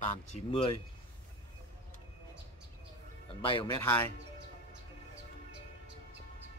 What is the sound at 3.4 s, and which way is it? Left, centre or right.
Speech, centre.